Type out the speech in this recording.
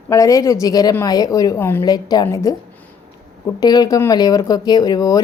വളരെ രുചികരമായ ഒരു ഓംലെറ്റാണിത്. കുട്ടികൾക്കും വലിയവർക്കൊക്കെ ഒരുപോലെ.